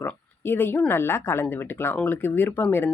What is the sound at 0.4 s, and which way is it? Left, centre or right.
Speech, left.